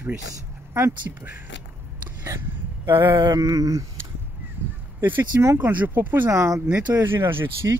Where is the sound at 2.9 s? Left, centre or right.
Right.